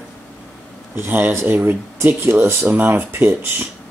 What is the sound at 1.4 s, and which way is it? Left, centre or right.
Speech, right.